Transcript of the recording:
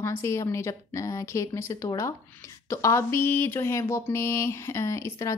वहाँ से हमने जब खेत में से तोड़ा, तो आप भी जो हैं वो अपने इस तरह।